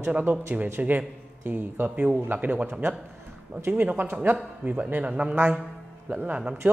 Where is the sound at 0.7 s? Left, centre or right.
Right.